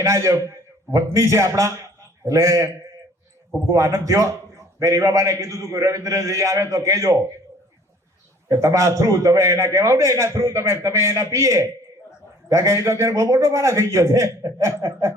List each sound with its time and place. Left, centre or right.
0.0 s a man's voice: right
3.7 s a man's voice: right
8.4 s a man's voice: right